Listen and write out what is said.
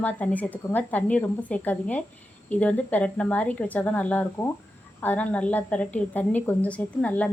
தண்ணி சேர்த்துக்கோங்க. தண்ணி ரொம்ப சேர்க்காதீங்க. இது வந்து பெரட்டின மாதிரி வச்சா தான் நல்லாயிருக்கும். அதனால் நல்லா பெரட்டி தண்ணி கொஞ்சம் சேர்த்து நல்லா.